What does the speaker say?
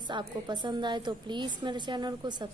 आपको पसंद आए तो प्लीज़ मेरे चैनल को।